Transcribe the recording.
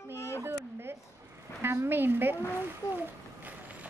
മേധുണ്ട്, അമ്മയുണ്ട്.